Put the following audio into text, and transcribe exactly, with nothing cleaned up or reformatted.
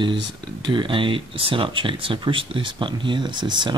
Is do a setup check. So push this button here that says setup.